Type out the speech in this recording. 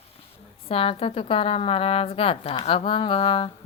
सार्थ तुकाराम महाराज गाथा अभंग.